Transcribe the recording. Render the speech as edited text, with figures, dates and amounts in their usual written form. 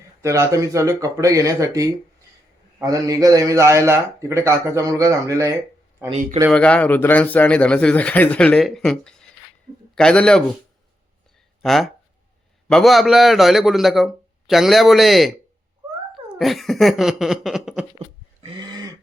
तर आता मी चाललो कपडे घेण्यासाठी. आता निघत आहे मी जायला. तिकडे काकाचा मुलगा थांबलेला आहे आणि इकडे बघा रुद्रांश आणि धनश्रीचं काय चाललंय. काय चाललंय बाबू? हा बाबू, आपला डायलॉग बोलून दाखव. चांगल्या बोले.